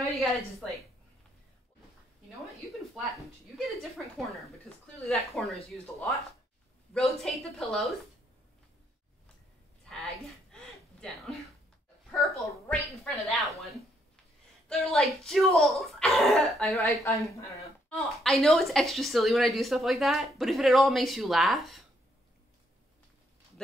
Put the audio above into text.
You got to just like, you know what? You've been flattened. You get a different corner because clearly that corner is used a lot. Rotate the pillows. Tag down. Purple right in front of that one. They're like jewels. I don't know. Oh, I know it's extra silly when I do stuff like that, but if it at all makes you laugh,